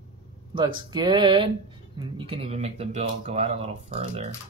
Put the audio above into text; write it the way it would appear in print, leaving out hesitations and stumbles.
Looks good. You can even make the bill go out a little further.